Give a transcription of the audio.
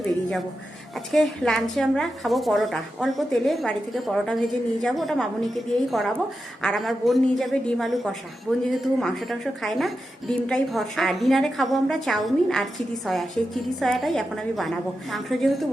বেরিয়ে যাব। আজকে লাঞ্চে আমরা খাবো পরোটা, অল্প তেলে বাড়ি থেকে পরোটা ভেজে নিয়ে যাব, ওটা মামুনিকে দিয়েই করাবো। আর আমার বোন নিয়ে যাবে ডিম আলু কষা। বোন যেহেতু মাংস টাংস খায় না, ডিমটাই ভরসা। আর ডিনারে খাবো আমরা চাউমিন আর চিলি সয়া। সেই চিলি সয়াটাই এখন আমি বানাবো। মাংস যেহেতু